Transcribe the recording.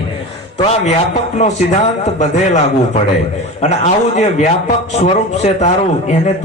તો આ વ્યાપકનો સિદ્ધાંત બધે લાગુ પડે. અને આવું જે વ્યાપક સ્વરૂપ છે તારું, એને.